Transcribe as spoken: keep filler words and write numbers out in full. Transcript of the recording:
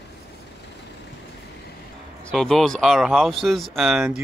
So those are houses, and